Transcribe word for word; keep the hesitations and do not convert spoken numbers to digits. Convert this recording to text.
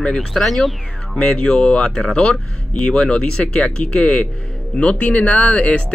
Medio extraño, medio aterrador. Y bueno, dice que aquí que no tiene nada, este.